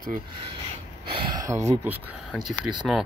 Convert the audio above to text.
Выпуск антифриз, но.